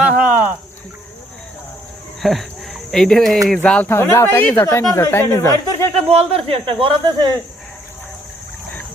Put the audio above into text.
এইটা এই জাল থাম, যাও টাইমে যাও, টাইমে যাও, টাইমে যাও। একটা বল ধরছি, একটা গড়াতেছে।